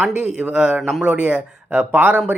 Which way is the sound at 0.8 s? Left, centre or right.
Centre.